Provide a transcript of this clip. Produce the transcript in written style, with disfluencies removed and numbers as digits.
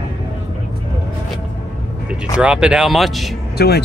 Did you drop it how much? 2 inches.